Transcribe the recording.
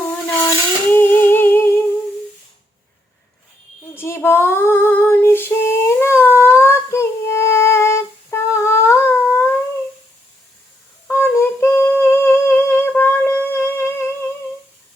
অনেক, জীবন সে নাকি একটাই। অনেকে বলে।